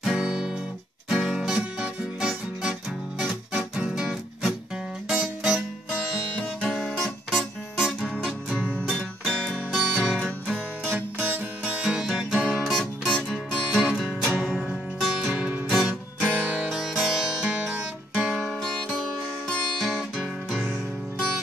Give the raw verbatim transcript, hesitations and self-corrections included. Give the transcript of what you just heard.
(no speech)